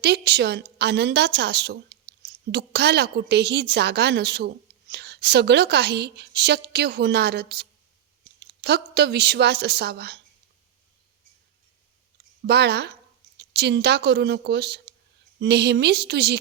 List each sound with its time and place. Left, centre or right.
0.0 s a woman's voice: right
12.5 s a woman's voice: right